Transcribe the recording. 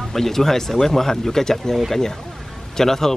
Bây giờ chú Hai sẽ quét mỡ hành vô cá chạch nha cả nhà, cho nó thơm.